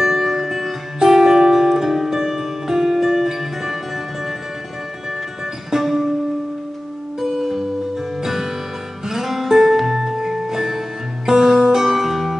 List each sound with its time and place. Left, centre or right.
0.2 s music: centre
5.9 s music: centre
7.2 s music: centre